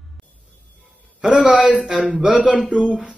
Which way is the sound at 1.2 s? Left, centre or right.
Right.